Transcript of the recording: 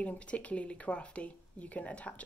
Feeling particularly crafty, you can attach